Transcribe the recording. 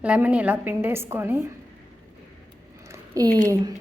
lemon ఇలా పిండేసుకొని ఈ